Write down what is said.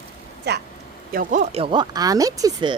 자, 요거 아메치스.